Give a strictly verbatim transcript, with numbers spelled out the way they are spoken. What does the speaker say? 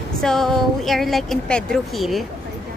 So, we are like in Pedro Gil.